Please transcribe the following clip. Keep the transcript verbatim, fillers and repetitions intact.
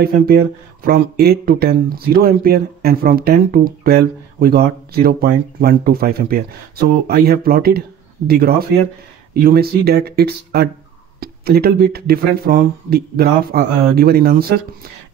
Ampere, from eight to ten zero ampere, and from ten to twelve we got zero point one two five ampere. So I have plotted the graph here. You may see that it's a little bit different from the graph, uh, uh, given in answer.